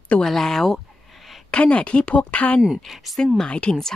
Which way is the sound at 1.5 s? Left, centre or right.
Centre.